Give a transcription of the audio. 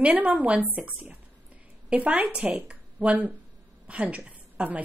Minimum 1/60th. If I take 1/100th of my